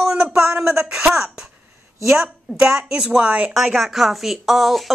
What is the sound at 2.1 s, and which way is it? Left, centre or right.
Speech, centre.